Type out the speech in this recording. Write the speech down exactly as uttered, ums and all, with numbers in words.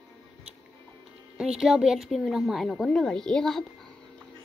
Und ich glaube, jetzt spielen wir nochmal eine Runde, weil ich Ehre habe.